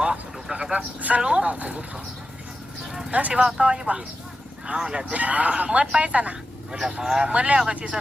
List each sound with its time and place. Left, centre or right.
0.0 s vehicle: centre; by 1.2 s right
1.2 s speech: right
3.1 s speech: right
3.4 s speech: centre
5.1 s speech: right
6.7 s speech: centre
7.3 s speech: right